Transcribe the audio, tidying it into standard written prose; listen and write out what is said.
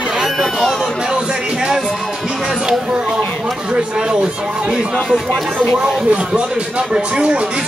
Added up all the medals that he has, he has over 100 medals. He's number 1 in the world. His brother's number 2, and these